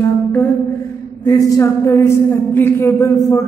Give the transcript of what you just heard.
Chapter. This chapter is applicable for